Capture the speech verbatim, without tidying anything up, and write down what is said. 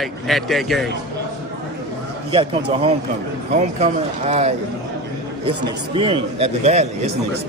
At that game? You got to come to a homecoming. Homecoming, I, it's an experience at the Valley. It's an experience.